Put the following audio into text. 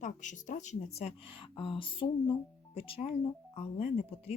Так, щось втрачене – це сумно, печально, але не потрібно.